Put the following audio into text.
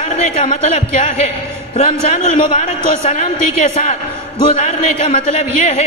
गुजारने का मतलब क्या है? रमज़ानुल मुबारक को सलामती के साथ गुजारने का मतलब ये है।